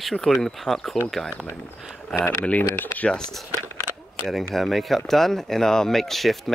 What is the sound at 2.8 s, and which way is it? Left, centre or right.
Speech, left.